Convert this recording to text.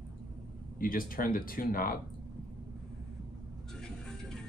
You just turn the tune knob.